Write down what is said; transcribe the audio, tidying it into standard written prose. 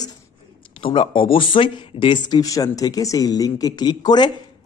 তোমরা অবশ্যই ডেসক্রিপশন থেকে সেই লিঙ্কে ক্লিক করে।